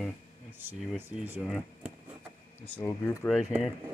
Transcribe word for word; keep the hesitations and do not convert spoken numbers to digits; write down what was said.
Let's see what these are. This little group right here.